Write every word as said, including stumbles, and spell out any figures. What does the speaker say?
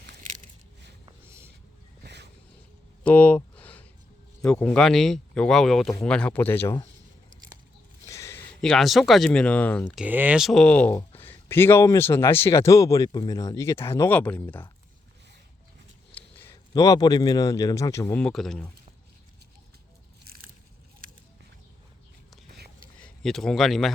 또 요 공간이 요거하고 요것도 공간이 확보되죠. 이거 안 솎아지면은 계속 비가 오면서 날씨가 더워버리면은 이게 다 녹아버립니다. 녹아버리면은 여름 상추를 못 먹거든요. 이 또 공간이 많이.